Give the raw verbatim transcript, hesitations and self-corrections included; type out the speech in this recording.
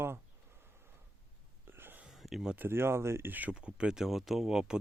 І матеріали, і щоб купити готово, а по.